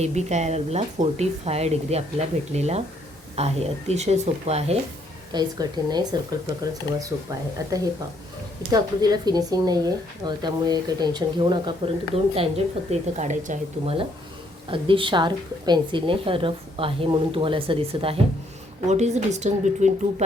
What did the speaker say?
AB काय आला आपला? 45 डिग्री आपल्याला भेटलेला आहे. अतिशय सोपं आहे, काहीच कठीण नाही. सर्कल प्रकरण सर्वात सोपं आहे. आता हे पहा, इथं आकृतीला फिनिशिंग नाही आहे, त्यामुळे काही टेन्शन घेऊ नका. परंतु दोन टँजंट फक्त इथं काढायचे आहेत तुम्हाला अगदी शार्प पेन्सिलने. ह्या रफ आहे म्हणून तुम्हाला असं दिसत आहे. What is the distance between two?